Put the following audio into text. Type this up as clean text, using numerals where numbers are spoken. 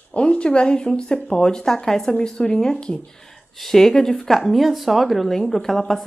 Onde tiver rejunte, você pode tacar essa misturinha aqui. Chega de ficar... Minha sogra, eu lembro que ela passava